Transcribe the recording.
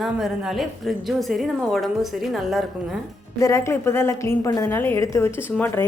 இருந்தாலே ஃப்ரிட்ஜும் சரி நம்ம உடம்பும் சரி நல்லா இருக்குங்க. இந்த ரேக்கில் இப்போ தான் எல்லாம் க்ளீன் பண்ணதுனால எடுத்து வச்சு சும்மா ட்ரை.